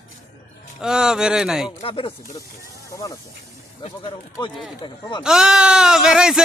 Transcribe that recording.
ও, বেরোয় নাই। না, বেরোচ্ছে, বেরোচ্ছে, প্রমাণ আছে। ব্যাপক হারে, ওই যে দেখেন প্রমাণ। ও, বেরোইছে।